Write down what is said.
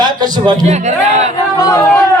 कशी वाटली?